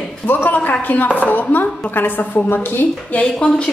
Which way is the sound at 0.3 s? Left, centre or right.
Left.